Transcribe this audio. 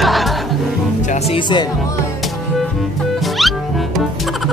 Tsaka si Isel.